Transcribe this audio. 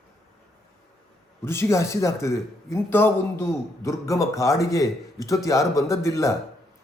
ಋಷಿಗೆ ಆಶ್ಚರ್ಯ ಆಗ್ತದೆ, ಇಂಥ ಒಂದು ದುರ್ಗಮ ಕಾಡಿಗೆ ಇಷ್ಟೊತ್ತು ಯಾರು ಬಂದದ್ದಿಲ್ಲ.